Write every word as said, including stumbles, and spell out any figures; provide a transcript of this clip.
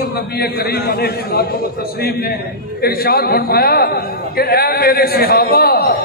नबी करीम अलैहिस्सलातु तस्लीम ने इरशाद फरमाया कि ऐ मेरे सहाबा।